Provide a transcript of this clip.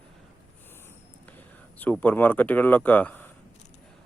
Super മാർക്കറ്റുകളിലൊക്കെ.